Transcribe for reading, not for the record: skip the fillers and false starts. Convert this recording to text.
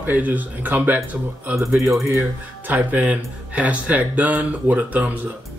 Pages and come back to the video here. Type in hashtag done with a thumbs up.